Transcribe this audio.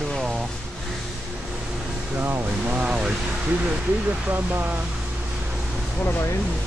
Cool. Golly molly. These are from one of our